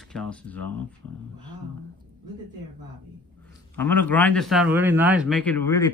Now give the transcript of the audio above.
Calluses off. Wow. Look at there, Bobby. I'm gonna grind this down really nice, make it really